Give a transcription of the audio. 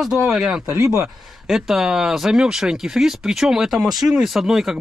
Два варианта. Либо это замерзший антифриз, причем это машины с одной как